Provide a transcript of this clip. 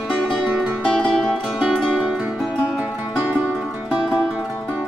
(no speech)